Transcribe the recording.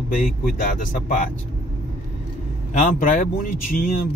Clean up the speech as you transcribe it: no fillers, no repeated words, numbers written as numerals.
Bem cuidada essa parte. É uma praia bonitinha.